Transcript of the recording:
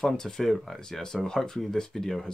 Fun to theorize, yeah. So hopefully this video has